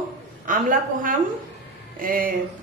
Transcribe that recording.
आंवला को हम